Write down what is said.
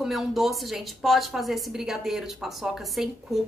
Comer um doce, gente, pode fazer esse brigadeiro de paçoca sem culpa.